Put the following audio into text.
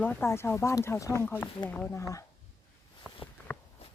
ล่อตาชาวบ้านชาวช่องเขาอีกแล้วนะคะ